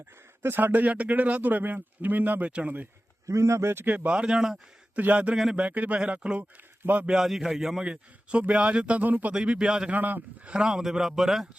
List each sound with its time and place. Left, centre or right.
0.4 s a man's voice: right
3.2 s a man's voice: right
3.8 s speech: right; by 4.6 s centre
4.9 s speech: right
7.1 s speech: centre
8.3 s speech: right
9.0 s a man's voice: right
9.3 s speech: centre
9.9 s a man's voice: right
10.5 s speech: centre